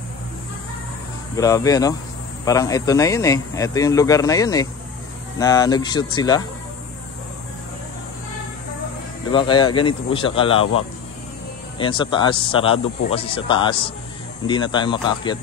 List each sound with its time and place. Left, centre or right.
1.3 s speech: centre
9.3 s speech: centre
11.8 s speech: centre